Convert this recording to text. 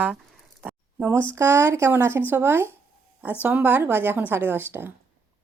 নমস্কার, কেমন আছেন সবাই? আজ সোমবার, বাজে এখন 10:30।